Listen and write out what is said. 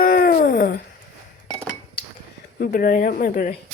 ไม่เป็นไรนะไม่เป็นไร